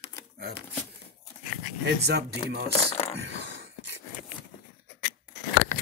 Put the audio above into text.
Heads up, Deimos.